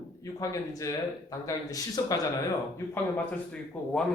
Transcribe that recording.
6학년 이제 당장 이제 실습 가잖아요. 6학년 마칠 수도 있고 5학년.